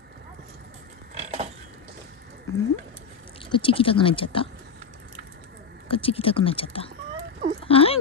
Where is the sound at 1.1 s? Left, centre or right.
Right.